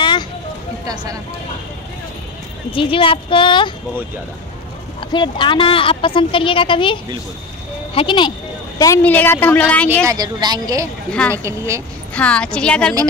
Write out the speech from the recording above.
इतना सारा। जीजू आपको बहुत ज़्यादा। फिर आना आप पसंद करिएगा कभी? बिल्कुल। है कि नहीं? टाइम मिलेगा तो हम लोग आएंगे, जरूर आएंगे घूमने के लिए। हाँ, चिड़ियाघर।